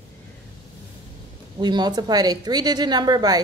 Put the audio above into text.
We multiplied a 3-digit number by a